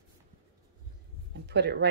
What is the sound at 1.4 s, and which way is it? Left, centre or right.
Speech, right.